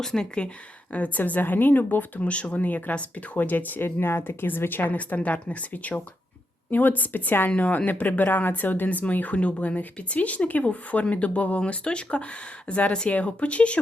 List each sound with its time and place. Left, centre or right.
0.0 s speech: centre
0.9 s speech: left
2.2 s speech: left
4.9 s speech: left